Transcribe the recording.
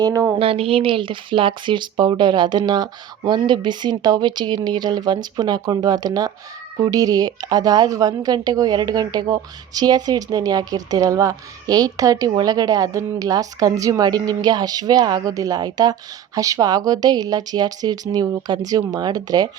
ನಾನು ಏನು ಹೇಳಿದೆ, flax seeds powder, ಅದನ್ನು ಒಂದು ಬಿಸಿ ತವಬೆಚ್ಚಗೆ ನೀರಲ್ಲಿ ಒಂದು ಸ್ಪೂನ್ ಹಾಕ್ಕೊಂಡು ಅದನ್ನು ಕುಡೀರಿ. ಅದಾದ 1 ಗಂಟೆಗೋ 2 ಗಂಟೆಗೋ ಚಿಯಾ ಸೀಡ್ಸ್ ನೆನೆ ಹಾಕಿರ್ತೀರಲ್ವ, 8:30 ಒಳಗಡೆ ಅದನ್ನು ಗ್ಲಾಸ್ ಕನ್ಸ್ಯೂಮ್ ಮಾಡಿ. ನಿಮಗೆ ಹಸಿವೇ ಆಗೋದಿಲ್ಲ, ಆಯಿತಾ? ಹಸಿವು ಆಗೋದೇ ಇಲ್ಲ ಚಿಯಾ ಸೀಡ್ಸ್ ನೀವು ಕನ್ಸ್ಯೂಮ್ ಮಾಡಿದ್ರೆ.